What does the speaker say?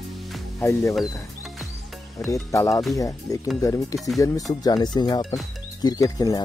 High level का है। और ये तालाब ही है, लेकिन गर्मी के सीजन में सूख जाने से यहाँ अपन क्रिकेट खेलने।